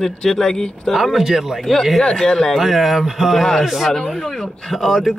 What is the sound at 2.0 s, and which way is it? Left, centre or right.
Speech, centre.